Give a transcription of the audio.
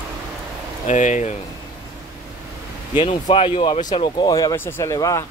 Tiene un fallo, a veces lo coge, a veces se le va.